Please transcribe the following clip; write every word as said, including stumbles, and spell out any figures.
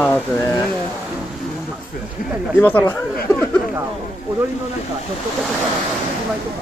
ですね。今更。なんか踊りのなんかひょっとことか、立ち舞いとか。